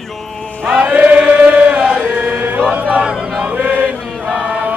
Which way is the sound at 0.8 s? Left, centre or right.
Right.